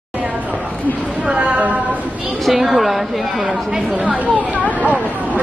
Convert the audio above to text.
辛苦了，辛苦了，辛苦了。